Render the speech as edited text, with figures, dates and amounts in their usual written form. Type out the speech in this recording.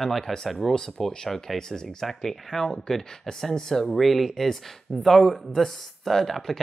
And like I said, RAW support showcases exactly how good a sensor really is, though the third application